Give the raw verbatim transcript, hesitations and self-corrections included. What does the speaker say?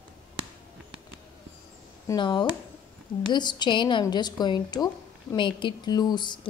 Now this chain I'm just going to make it loose.